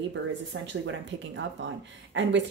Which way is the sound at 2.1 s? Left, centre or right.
Right.